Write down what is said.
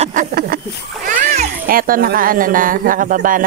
Eto, naka ano na, nakababa na.